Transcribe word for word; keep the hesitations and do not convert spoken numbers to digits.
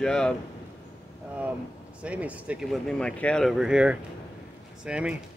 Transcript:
Job. Um, Sammy's sticking with me, my cat over here. Sammy?